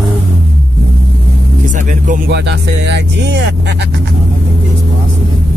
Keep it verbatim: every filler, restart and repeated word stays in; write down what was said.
Fiquei sabendo como guardar aceleradinha. Ah, mas tem que ter espaço, né?